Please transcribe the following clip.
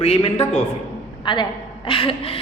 ക്രീമിന്റെ coffee. അതെ.